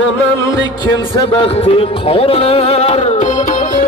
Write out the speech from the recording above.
Kimsa baxti qoralar.